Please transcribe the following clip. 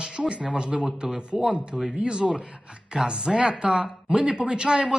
Щось, неважливо, телефон, телевізор, газета. Ми не помічаємо.